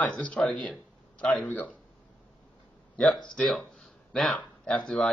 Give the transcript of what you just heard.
Let's try it again. All right, here we go. Yep, still. Now, after I